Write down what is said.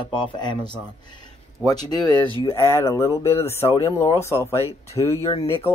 Up off of Amazon. What you do is you add a little bit of the sodium lauryl sulfate to your nickel